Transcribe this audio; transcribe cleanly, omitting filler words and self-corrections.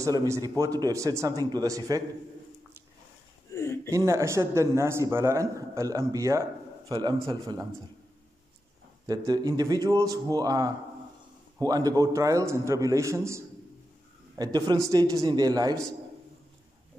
Is reported to have said something to this effect. Inna ashadda an-nasi bala'an al-anbiya fal-amthal fal-amthal. That the individuals who undergo trials and tribulations at different stages in their lives,